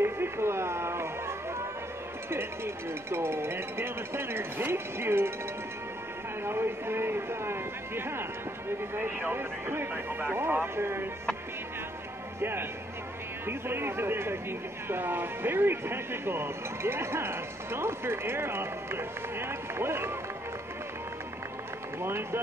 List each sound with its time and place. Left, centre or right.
0.0 s a sound: right
2.2 s speech: right
6.4 s speech: right
12.4 s speech: right
22.0 s speech: right